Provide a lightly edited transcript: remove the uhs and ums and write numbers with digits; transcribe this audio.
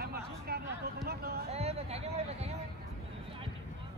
Ê, về cánh em ơi, về cánh em ơi.